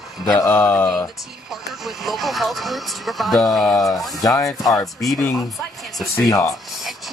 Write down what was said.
The Giants are beating the Seahawks.